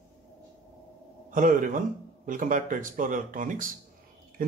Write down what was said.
Hello everyone, welcome back to Explore Electronics. In